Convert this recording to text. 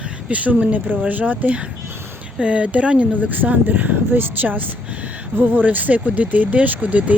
Пішов мене проважати. Таранін Олександр весь час говорив все, куди ти йдеш, куди ти.